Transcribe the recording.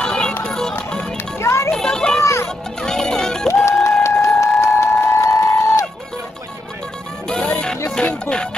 Ярик, давай! Ярик, лезгинку.